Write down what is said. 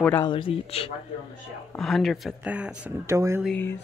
$4 each. 100 for that. Some doilies.